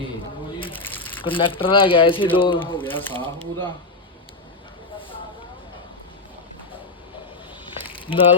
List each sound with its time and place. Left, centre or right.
1.2 s speech: centre
3.2 s speech: centre
7.6 s a sound: centre